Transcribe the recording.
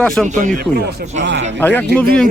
Przepraszam, to ni chuja. A jak mówiłem.